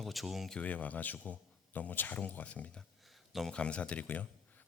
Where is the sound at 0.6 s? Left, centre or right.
Left.